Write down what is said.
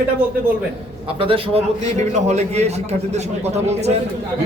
এটা বলতে বলবেন। আপনাদের সভাপতি বিভিন্ন হলে গিয়ে শিক্ষার্থীদের সঙ্গে কথা বলছেন।